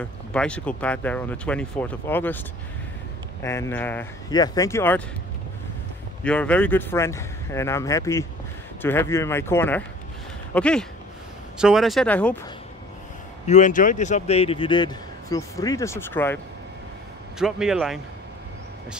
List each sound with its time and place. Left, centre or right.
0.0 s speech: centre
3.4 s a man's voice: centre
6.2 s a man's voice: centre
13.5 s a man's voice: left; by 16.3 s centre
17.4 s speech: centre